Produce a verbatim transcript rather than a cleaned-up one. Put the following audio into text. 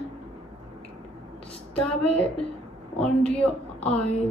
Just dab it onto your eyes.